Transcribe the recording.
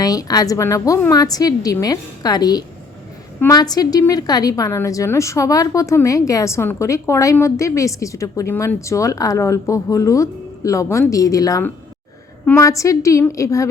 আজ বানাবো মাছের ডিমের কারি। মাছের ডিমের কারি বানানোর জন্য সবার প্রথমে গ্যাস অন করে কড়াই মধ্যে বেশ কিছুটা পরিমাণ জল আর অল্প হলুদ লবণ দিয়ে দিলাম। মাছের ডিম এভাবে।